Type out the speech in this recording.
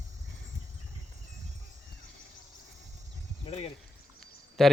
तर.